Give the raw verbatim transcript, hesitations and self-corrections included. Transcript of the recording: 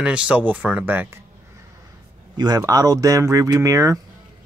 Inch subwoofer in the back. You have auto dim rearview mirror.